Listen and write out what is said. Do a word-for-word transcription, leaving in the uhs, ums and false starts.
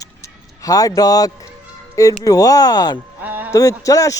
Hi dog everyone, তুমি চলে আসো।